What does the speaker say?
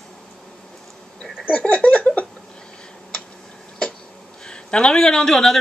Now let me go down to another